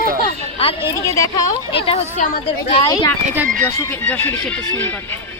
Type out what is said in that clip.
আর এদিকে দেখাও, এটা হচ্ছে আমাদের ব্রাইড। এটা যশোরী সেটা সুন্দর।